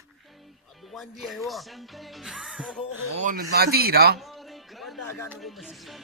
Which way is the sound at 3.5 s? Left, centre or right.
Right.